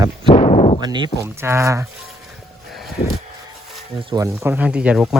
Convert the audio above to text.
วันนี้ผมจะ สวนค่อนข้างที่จะรก